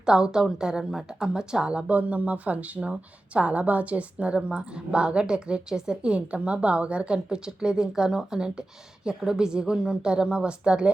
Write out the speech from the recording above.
తాగుతూ ఉంటారనమాట. అమ్మ చాలా బాగుందమ్మా ఫంక్షను, చాలా బాగా చేస్తున్నారమ్మా, బాగా డెకరేట్ చేశారు, ఏంటమ్మా బావగారు కనిపించట్లేదు ఇంకాను అని అంటే, ఎక్కడో బిజీగా ఉండి ఉంటారమ్మా వస్తారులే.